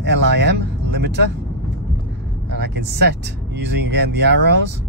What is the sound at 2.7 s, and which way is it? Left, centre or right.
Speech, right.